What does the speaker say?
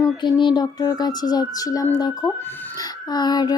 ওকে নিয়ে ডক্টরের কাছে যাচ্ছিলাম দেখো। আর।